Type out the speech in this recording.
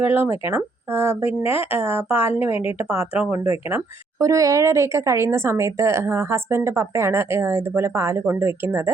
വെള്ളവും വെക്കണം. പിന്നെ പാലിന് വേണ്ടിയിട്ട് പാത്രവും കൊണ്ട് വെക്കണം. ഒരു 7:30 കഴിയുന്ന സമയത്ത് ഹസ്ബൻഡിന്റെ പപ്പയാണ് ഇതുപോലെ പാല് കൊണ്ട് വെക്കുന്നത്.